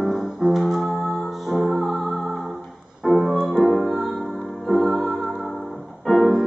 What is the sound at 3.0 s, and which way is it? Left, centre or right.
Music, centre.